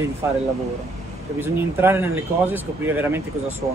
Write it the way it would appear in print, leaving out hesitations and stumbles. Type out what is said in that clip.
Di fare il lavoro. Cioè, bisogna entrare nelle cose e scoprire veramente cosa sono.